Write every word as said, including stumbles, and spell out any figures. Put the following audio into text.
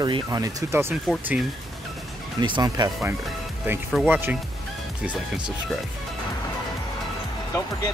On a two thousand fourteen Nissan Pathfinder. Thank you for watching. Please like and subscribe. Don't forget.